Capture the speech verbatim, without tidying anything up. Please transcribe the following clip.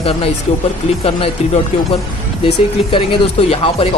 करना है, इसके ऊपर क्लिक करना है थ्री डॉट के ऊपर। जैसे ही क्लिक करेंगे दोस्तों यहाँ पर एक।